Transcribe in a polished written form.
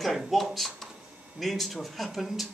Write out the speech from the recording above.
Okay, what needs to have happened?